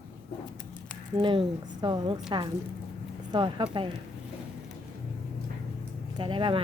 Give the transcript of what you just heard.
1 2 3สอดเข้าไป จะได้ประมาณ